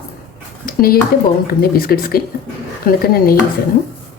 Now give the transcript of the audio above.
నెయ్యి అయితే బాగుంటుంది బిస్కెట్స్కి, అందుకని నేను నెయ్యి వేసాను.